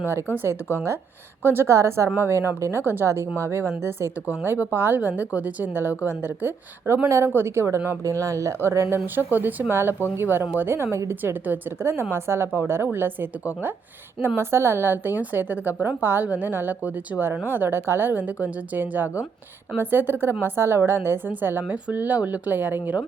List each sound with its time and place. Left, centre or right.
0.0 s a woman's voice: right
2.8 s a woman's voice: right
3.1 s a woman's voice: right
4.4 s a woman's voice: right
8.0 s speech: right
9.1 s a woman's voice: right
9.6 s a woman's voice: right
11.8 s a woman's voice: right
14.3 s a woman's voice: right